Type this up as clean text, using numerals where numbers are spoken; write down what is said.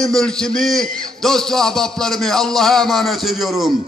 Mülkümü, dost ve ahbaplarımı Allah'a emanet ediyorum.